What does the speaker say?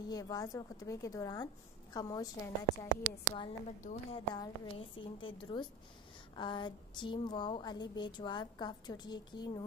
Was और ख़ुतबे के दौरान खामोश रहना चाहिए। सवाल नंबर 2 है, दाल रे सीन ते दुरुस्त, जीम वाव अलिफ बे जवाब, काफ छोटी की नून।